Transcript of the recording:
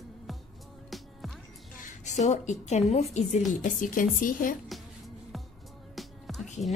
So it can move easily, as you can see here. Okay,